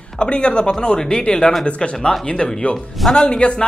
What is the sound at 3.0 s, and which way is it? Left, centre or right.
Speech, centre.